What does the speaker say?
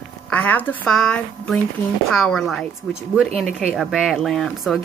I have the 5 blinking power lights, which would indicate a bad lamp. So